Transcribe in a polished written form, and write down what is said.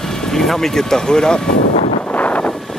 You can help me get the hood up.